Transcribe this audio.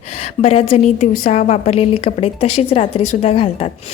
बऱ्याच जणी दिवसा वापरलेली कपडे तशीच रात्रीसुद्धा घालतात.